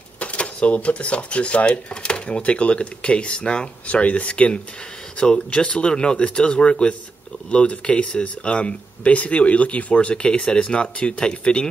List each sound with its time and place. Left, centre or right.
0.2 s speech: left
3.8 s speech: left